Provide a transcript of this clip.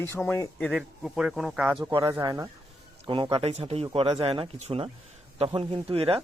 এই সময় এদের উপরে কোনো কাজও করা যায় না, কোনো কাটাই ছাঁটাইও করা যায় না, কিছু না। তখন কিন্তু এরা।